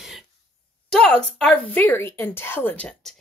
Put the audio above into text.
Dogs are very intelligent.